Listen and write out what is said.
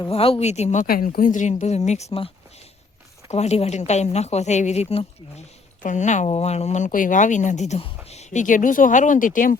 વાવવી હતી મકાઈ ને ગુંદરી ને બધું મિક્સમાં વાઢી વાઢીને કાયમ નાખવા થાય એવી રીતનું, પણ ના વવાણું, મને કોઈ વાવી ના દીધું. એ કે ડૂસો હારવો ને ટેમ.